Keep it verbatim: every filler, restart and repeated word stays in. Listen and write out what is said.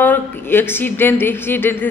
Accident accident.